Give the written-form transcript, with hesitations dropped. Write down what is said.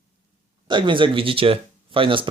Tak więc jak widzicie, fajna sprawa.